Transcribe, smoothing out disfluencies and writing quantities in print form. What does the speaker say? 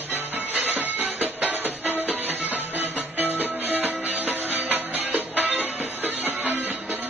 (no speech)